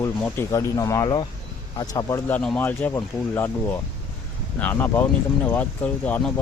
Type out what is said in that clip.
ફૂલ મોટી કડીનો માલ હો, આછા પડદાનો માલ છે પણ ફૂલ લાડવો. અને આના ભાવની તમને વાત કરું તો આનો ભાવ.